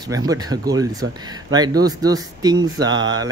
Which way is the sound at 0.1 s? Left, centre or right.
Centre.